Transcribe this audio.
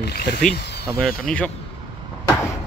Perfil, vamos a poner el tornillo.